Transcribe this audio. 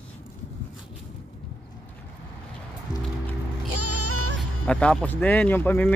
Matapos din yung pamimili.